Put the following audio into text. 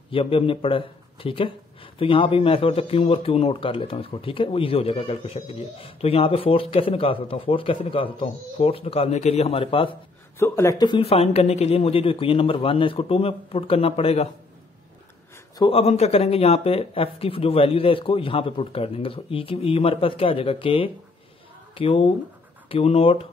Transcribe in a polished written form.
ये अभी हमने पढ़ा है, ठीक है। तो यहाँ पे मैं ऐसा करता हूँ क्यू और क्यू नोट कर लेता हूँ इसको, ठीक है, वो ईजी हो जाएगा कैलकुलेशन के लिए। तो यहाँ पे फोर्स कैसे निकाल सकता हूँ, फोर्स कैसे निकाल सकता हूँ, फोर्स निकालने के लिए हमारे पास, so electric field find करने के लिए मुझे जो इक्वेशन नंबर 1 है इसको 2 में पुट करना पड़ेगा। सो अब हम क्या करेंगे, यहाँ पे एफ की जो वैल्यूज है इसको यहाँ पे पुट कर देंगे। तो ई हमारे पास क्या आ जाएगा, के Q Q note.